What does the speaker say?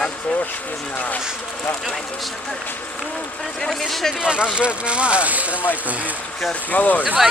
Антошкіна. А конфет нема? Тримай тобі цукерки. Малой.